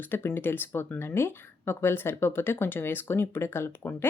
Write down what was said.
చూస్తే పిండి తెలిసిపోతుందండి. ఒకవేళ సరిపోకపోతే కొంచెం వేసుకొని ఇప్పుడే కలుపుకుంటే.